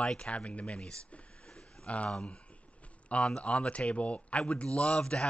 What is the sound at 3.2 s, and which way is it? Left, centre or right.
A man's voice, centre.